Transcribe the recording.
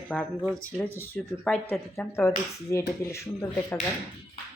ভাবি বলছিল যে শুধু পাইটটা দিতাম, তো দেখছি যে এটা দিলে সুন্দর দেখা যায়।